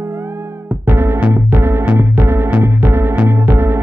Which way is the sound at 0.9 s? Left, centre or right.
Right.